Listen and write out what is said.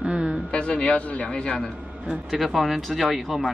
但是你要是量一下呢，这个放成直角以后嘛。